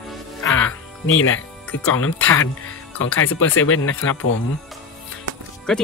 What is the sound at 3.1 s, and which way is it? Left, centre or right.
Speech, left.